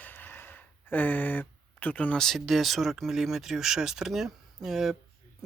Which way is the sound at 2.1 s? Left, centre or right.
Centre.